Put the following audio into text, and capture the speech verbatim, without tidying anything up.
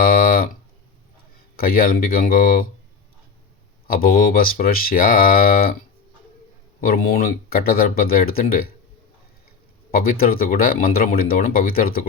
கையை அலம்பிக்கங்கோ. அபோபஸ்பிரஷ்யா. ஒரு மூணு கட்டை தர்ப்பத்தை எடுத்துட்டு பவித்திரத்தை கூட மந்திரம் முடிந்தவுடன் பவித்திரத்தை.